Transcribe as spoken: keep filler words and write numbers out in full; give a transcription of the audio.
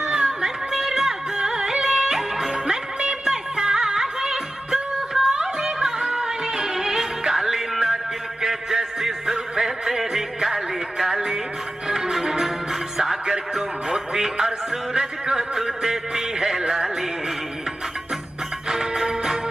मन मेरा बोले, मन में बसा है तू होले होले। काली नागिन के जैसी जुल्फें तेरी काली काली, सागर को मोती और सूरज को तू देती है लाली।